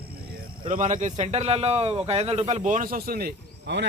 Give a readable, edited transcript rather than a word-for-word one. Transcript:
ఇప్పుడు మనకి సెంటర్లలో ఒక 500 రూపాయలు బోనస్ వస్తుంది, అవునా?